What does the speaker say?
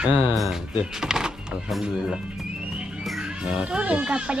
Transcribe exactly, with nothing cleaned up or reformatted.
Nah, tuh. Alhamdulillah. Nah, Turun kapal.